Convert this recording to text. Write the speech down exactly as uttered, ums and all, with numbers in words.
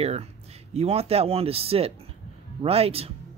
Here, you want that one to sit right.